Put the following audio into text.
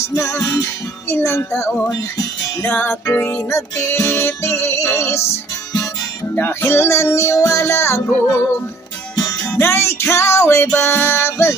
Ng ilang taon na ako'y nagtitiis, dahil naniwala ako na ikaw ay babalik.